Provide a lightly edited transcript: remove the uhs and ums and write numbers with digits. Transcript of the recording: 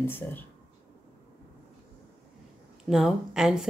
Answer. Now answer.